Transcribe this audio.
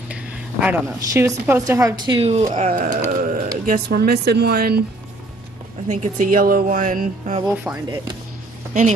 I don't know. She was supposed to have two. I guess we're missing one. I think it's a yellow one. We'll find it. Anyway.